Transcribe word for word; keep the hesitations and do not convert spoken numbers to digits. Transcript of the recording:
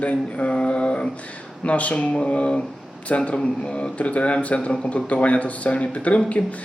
День е, нашим е, центром, е, територіальним центром комплектування та соціальної підтримки.